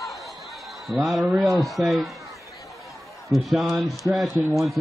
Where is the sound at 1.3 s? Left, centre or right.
Centre.